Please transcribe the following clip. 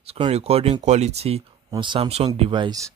Screen recording quality on Samsung device.